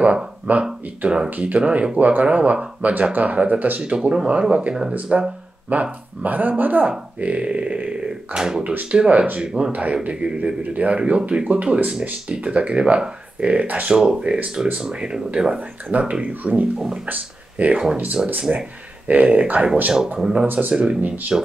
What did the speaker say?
は、まあ、言っとらん聞いとらんよくわからんは、まあ、若干腹立たしいところもあるわけなんですが、まあ、まだまだ、介護としては十分対応できるレベルであるよということをですね、知っていただければ、多少、ストレスも減るのではないかなというふうに思います。本日はですね、介護者を混乱させる認知症。